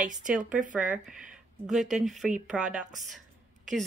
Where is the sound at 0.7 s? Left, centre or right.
Centre.